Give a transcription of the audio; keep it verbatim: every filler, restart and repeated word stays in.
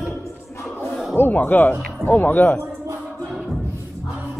Oh my God. Oh my God.